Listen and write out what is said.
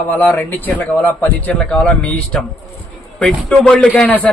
కావాలా, రెండు చీరలు కావాలా, 10 చీరలు కావాలా, మీ ఇష్టం. పెట్టుబడులకైనా సరే.